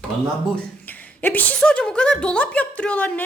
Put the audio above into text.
Vallahi boş. Ya bir şey soracağım, o kadar dolap yaptırıyorlar. Ne?